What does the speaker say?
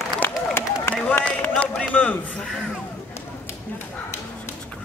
Hey, wait, nobody move.